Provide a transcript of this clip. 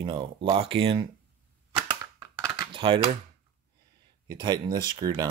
lock in tighter, you tighten this screw down.